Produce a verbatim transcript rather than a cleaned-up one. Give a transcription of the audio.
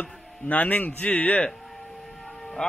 Naning ji ye.